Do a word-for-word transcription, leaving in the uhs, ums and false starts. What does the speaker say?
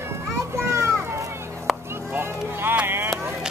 Ball.